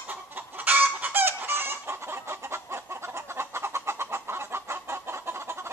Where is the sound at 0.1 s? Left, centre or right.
Right.